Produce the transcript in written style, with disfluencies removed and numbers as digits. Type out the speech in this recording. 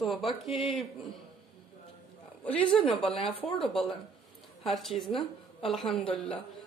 तो बाकी रीजनेबल है, अफोर्डेबल है हर चीज़ ना, अल्हम्दुलिल्लाह।